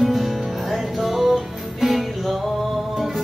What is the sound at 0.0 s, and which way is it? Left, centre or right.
Music, centre.